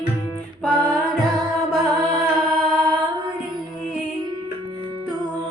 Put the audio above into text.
পারাবারে।